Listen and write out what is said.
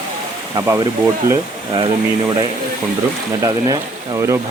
അപ്പോൾ അവർ ബോട്ടിൽ അത് മീനിവിടെ കൊണ്ടുവരും. എന്നിട്ട് അതിനെ ഓരോ